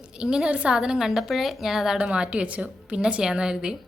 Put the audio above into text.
ഇങ്ങനെ ഒരു സാധനം കണ്ടപ്പോഴേ ഞാൻ അതവിടെ മാറ്റി വെച്ചു, പിന്നെ ചെയ്യാമെന്ന് കരുതി.